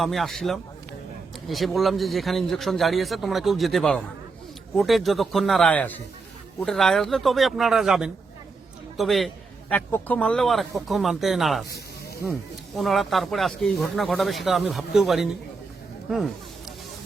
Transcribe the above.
আমি আসছিলাম, এসে বললাম যে যেখানে ইনজেকশন জারি আছে তোমরা কেউ যেতে পারো না, কোর্টের যতক্ষণ না রায় আসে। কোর্টের রায় আসলে তবে আপনারা যাবেন। তবে এক পক্ষ মানলেও আর এক পক্ষ মানতে নারাজ। ওনারা তারপরে আজকে এই ঘটনা ঘটাবে সেটা আমি ভাবতেও পারিনি।